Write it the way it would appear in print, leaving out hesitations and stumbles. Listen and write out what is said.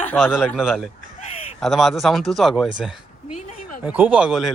माझं लग्न झालंय. आता माझं सामान तूच वागवायचं आहे. मी नाही. खूप वागवले.